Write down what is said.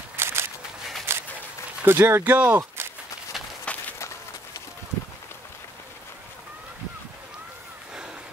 Go, Jared, go!